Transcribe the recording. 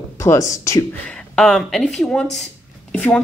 Plus 2. And if you want